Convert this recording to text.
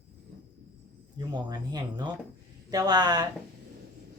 อยู่หม้องอันแห้งเนาะแต่ว่า